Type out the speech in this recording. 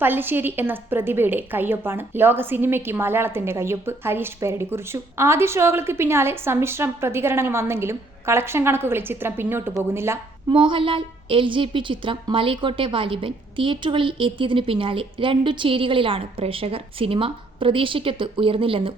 പല്ലിശ്ശേരി എന്ന പ്രതിഭയുടെ കയ്യൊപ്പാണ്. ലോക സിനിമയ്ക്ക് മലയാളത്തിന്റെ കയ്യൊപ്പ്, ഹരീഷ് പേരടി കുറിച്ചു. ആദ്യ ഷോകൾക്ക് പിന്നാലെ സമ്മിശ്ര പ്രതികരണങ്ങൾ വന്നെങ്കിലും കളക്ഷൻ കണക്കുകളിൽ ചിത്രം പിന്നോട്ടു പോകുന്നില്ല. മോഹൻലാൽ LJP ചിത്രം മലൈക്കോട്ടെ വാലിബൻ തിയേറ്ററുകളിൽ എത്തിയതിനു പിന്നാലെ രണ്ടു ചേരികളിലാണ് പ്രേക്ഷകർ. സിനിമ പ്രതീക്ഷയ്ക്കൊത്ത് ഉയർന്നില്ലെന്ന്.